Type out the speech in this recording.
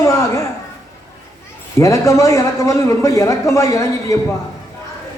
இறக்கமா இறக்கமா ரொம்ப இறக்கமா இறங்கிட்டியப்பா.